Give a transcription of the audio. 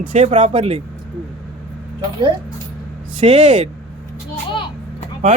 Say properly. Chocolate. Say.